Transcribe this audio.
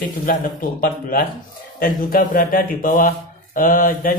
Jumlah neptu 14 dan juga berada di bawah dan.